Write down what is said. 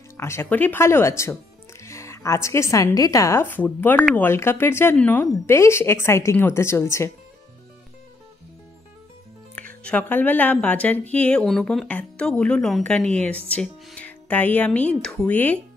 আশা করি ভালো আছো। আজকে সানডেটা ফুটবল ওয়ার্ল্ড কাপের জন্য বেশ এক্সাইটিং হতে চলছে। সকালবেলা বাজার গিয়ে অনুপম এতগুলো লঙ্কা নিয়ে এসছে, তাই আমি ধুয়ে